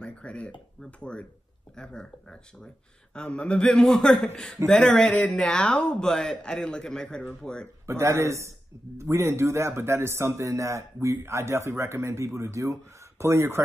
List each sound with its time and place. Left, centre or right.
0.0 s a sound: centre
0.8 s a man's voice: centre
7.8 s speech: right